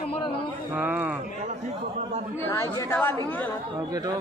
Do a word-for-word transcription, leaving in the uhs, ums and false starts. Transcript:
हाँ। गेटवा भी गिरल। हाँ, गेटवा।